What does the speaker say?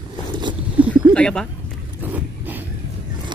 Kaya ba?